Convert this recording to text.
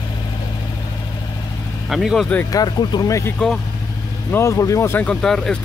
Amigos de Car Culture México, nos volvimos a encontrar esta